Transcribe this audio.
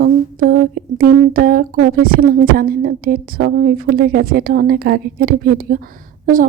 তো দিনটা কবে ছিল আমি জানি না, ডেট সব আমি ভুলে গেছি, এটা অনেক আগেকারই ভিডিও। তো।